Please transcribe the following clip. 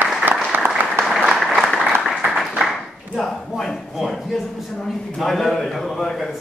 Ja, moin. Moin. Wir sind bisher noch nicht begegnet. Nein, leider nicht. Ich hatte noch leider keine.